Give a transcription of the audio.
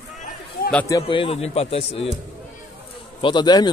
Dá tempo ainda de empatar isso aí. Falta 10 minutos.